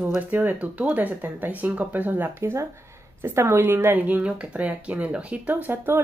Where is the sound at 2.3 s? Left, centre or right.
Right.